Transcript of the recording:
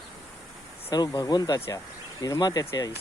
सर्व भगवंताच्या, निर्मात्याच्या.